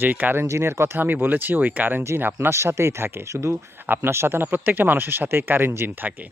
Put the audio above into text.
যেই কারেন্ট জিনের কথা আমি বলেছি, ওই কারেন্ট জিন আপনার সাথেই থাকে, শুধু আপনার সাথে না, প্রত্যেকটা মানুষের সাথেই কারেন্ট জিন থাকে।